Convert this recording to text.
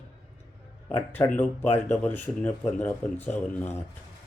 9850015558.